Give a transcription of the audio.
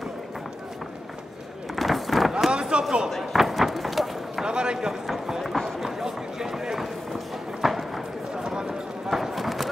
Prawa wysoko! Prawa ręka wysoko.